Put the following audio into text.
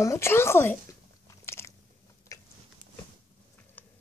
Chocolate.